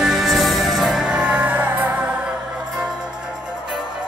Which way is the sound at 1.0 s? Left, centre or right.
Centre.